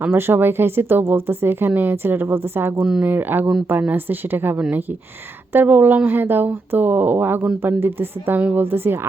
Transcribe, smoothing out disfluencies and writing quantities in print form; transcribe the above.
আমরা সবাই খাইছি। তো বলতেছে এখানে ছেলেটা বলতেছে আগুন পান আছে, সেটা খাবেন নাকি? তারপর বললাম হ্যাঁ দাও। তো ও আগুন পান দিতেছে। তো আমি বলতেছি।